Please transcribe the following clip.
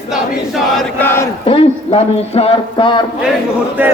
ইসলামী সরকার। এই মুহূর্তে।